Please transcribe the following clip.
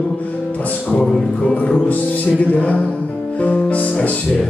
Поскольку грусть всегда сосед.